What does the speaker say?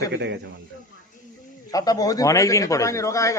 কেটে গেছে মালটা। সাপটা বহুদিন অনেকদিন পড়েছে। রোগা হয়ে।